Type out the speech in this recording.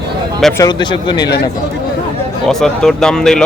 ব্যবসার উদ্দেশ্যে তো নিলেন এখন। 75 দাম দিল।